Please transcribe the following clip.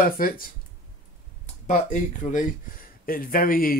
Perfect, but equally, it's very